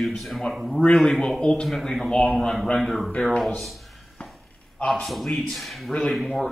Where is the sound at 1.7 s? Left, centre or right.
Centre.